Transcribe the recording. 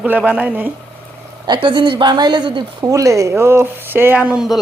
বানাই নেই। একটা জিনিস বানাইলে যদি ফুলে, ও সেই আনন্দ।